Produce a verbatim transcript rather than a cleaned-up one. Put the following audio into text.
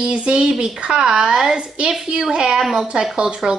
Easy because if you have multicultural